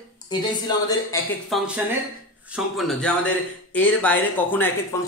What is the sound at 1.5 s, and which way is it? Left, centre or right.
Speech, centre.